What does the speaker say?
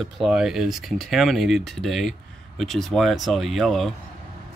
Supply is contaminated today, which is why it's all yellow.